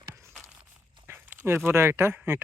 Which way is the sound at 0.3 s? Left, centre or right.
Centre.